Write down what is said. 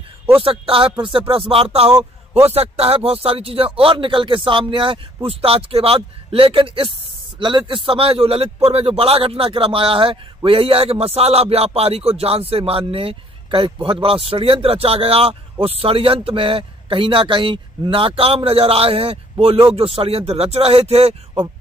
हो सकता है फिर से प्रेस वार्ता हो, हो सकता है बहुत सारी चीजें और निकल के सामने आए पूछताछ के बाद, लेकिन इस समय जो ललितपुर में जो बड़ा घटनाक्रम आया है वो यही है कि मसाला व्यापारी को जान से मारने का एक बहुत बड़ा षड्यंत्र रचा गया। उस षड्यंत्र में कहीं ना कहीं नाकाम नजर आए हैं वो लोग जो षड्यंत्र रच रहे थे। और।